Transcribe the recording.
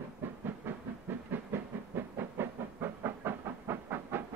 (no speech)